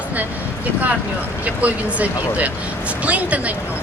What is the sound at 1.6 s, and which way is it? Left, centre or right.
Speech, right.